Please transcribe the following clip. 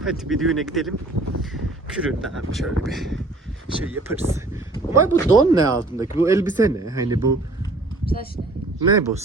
Hadi bir düğüne gidelim. Küründen şöyle bir şey yaparız. Ama bu don ne altındaki? Bu elbise ne? Hani bu Saç ne? Ne bu?